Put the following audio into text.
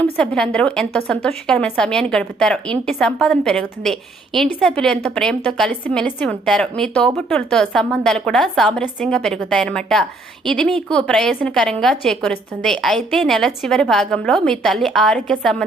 సభ్యులందరూ ఎంతో సంతోషకరమైన సమయాన్ని గడుపుతారు. ఇంటి సంపాదన పెరుగుతుంది. ఇంటి సభ్యులు ఎంతో ప్రేమతో కలిసిమెలిసి ఉంటారు. మీ తోబుట్టులతో సంబంధాలు కూడా సామరస్యంగా పెరుగుతాయన్నమాట. ఇది మీకు ప్రయోజనకరంగా చేకూరుస్తుంది. అయితే నెల చివరి భాగంలో మీ తల్లి ఆరోగ్య సంబంధ